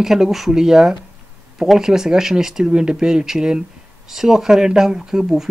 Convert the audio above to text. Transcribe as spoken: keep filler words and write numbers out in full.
Lagu fuliyaa boqolkiiba sagaashan iyo sideed way indhabeeli jireen. Sidoo kale indhaha wuxuu kaga buufin.